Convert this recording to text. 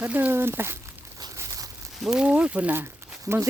ก็เดินไป บู๊ยพุ่นน่ะเบิ่ง